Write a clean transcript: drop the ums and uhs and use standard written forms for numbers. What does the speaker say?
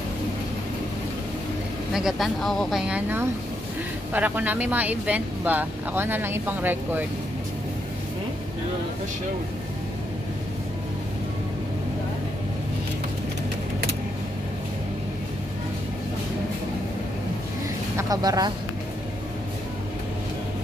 Nagatan-aw ko kay ngano. Para kung nami mga event ba, ako na lang ipang record. Nakabara.